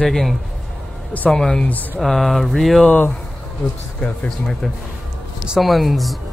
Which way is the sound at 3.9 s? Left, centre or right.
Left.